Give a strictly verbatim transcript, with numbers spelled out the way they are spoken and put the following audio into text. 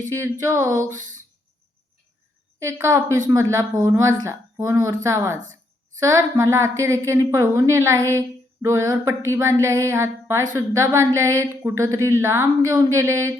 Jokes. एका ऑफिसमधला phone वाजला. फोनवरचा आवाज, सर, मला अतिरेक्यांनी पळवून नेलं आहे. डोळ्यावर पट्टी बांधली आहे, हातपायसुद्धा बांधले आहेत. कुठंतरी लांब घेऊन गेलेत.